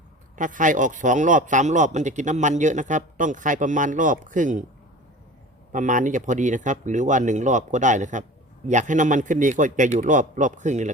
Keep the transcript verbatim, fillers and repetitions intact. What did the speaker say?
ถ้าคลายออกสองรอบสามรอบมันจะกินน้ำมันเยอะนะครับ ต้องคลายประมาณรอบครึ่ง ประมาณนี้จะพอดีนะครับ หรือว่าหนึ่งรอบก็ได้นะครับ อยากให้น้ำมันขึ้นดีก็จะอยู่รอบรอบครึ่งนี่แหละ